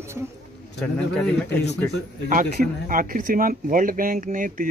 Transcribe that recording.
चंदनकियारी में एजुकेशन। आखिर श्रीमान वर्ल्ड बैंक ने।